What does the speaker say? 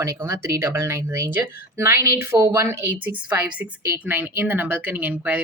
பண்ணிக்கோங்க. 399 ரேஞ்சு. 9841865689 இந்த நம்பருக்கு நீங்கள் என்கொயரி.